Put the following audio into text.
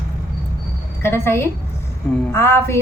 కదా సాయి? ఆ.